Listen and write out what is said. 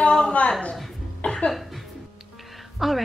So much. All right.